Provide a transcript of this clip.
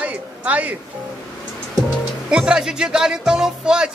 Aí. Um traje de gala, então não fode.